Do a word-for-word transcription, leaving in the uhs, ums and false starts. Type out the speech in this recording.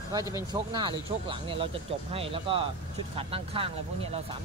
ไม่ว่าจะเป็นโช้คหน้าหรือโช้คหลังเนี่ยเราจะจบให้แล้วก็ชุดขาตั้งข้างอะไรพวกนี้เราสามารถ